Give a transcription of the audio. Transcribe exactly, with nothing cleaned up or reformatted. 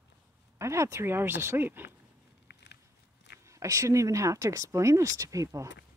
I've had three hours of sleep. I shouldn't even have to explain this to people.